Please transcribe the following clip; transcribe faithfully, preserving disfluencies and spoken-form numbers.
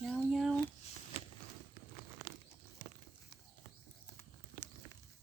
ยาวยาว